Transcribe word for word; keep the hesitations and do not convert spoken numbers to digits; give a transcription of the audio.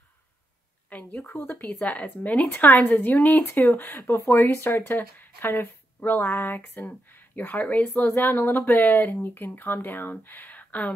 And you cool the pizza as many times as you need to before you start to kind of relax and your heart rate slows down a little bit and you can calm down. Um,